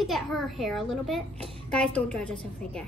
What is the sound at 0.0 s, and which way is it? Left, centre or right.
A child's voice, centre.